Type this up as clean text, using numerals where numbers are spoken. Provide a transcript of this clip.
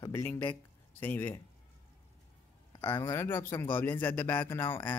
building deck. So anyway, I'm gonna drop some goblins at the back now.